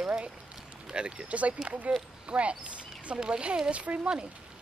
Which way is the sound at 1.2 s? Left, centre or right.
Right.